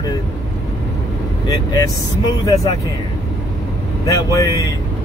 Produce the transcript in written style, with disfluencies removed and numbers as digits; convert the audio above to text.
It as smooth as I can. That way,